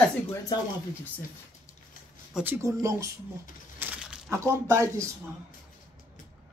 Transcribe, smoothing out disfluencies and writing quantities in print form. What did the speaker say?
I say go enter one video sef, but e go long small. I come buy this one.